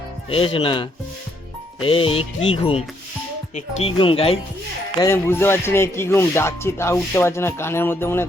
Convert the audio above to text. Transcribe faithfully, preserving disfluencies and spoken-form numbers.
এ শোনা, এ এ কি ঘুম, এ কি ঘুম গাই গাই আমি বুঝতে পারছি না এ কি ঘুম। ডাকছি তা উঠতে পারছি না, কানের মধ্যে মনে হয়।